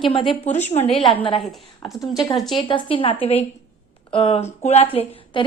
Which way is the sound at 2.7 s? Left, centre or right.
Left.